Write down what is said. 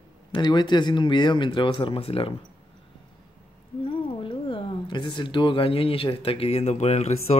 Dale, igual estoy haciendo un video mientras vos armás el arma. No, boludo. Ese es el tubo cañón y ella está queriendo poner el resorte.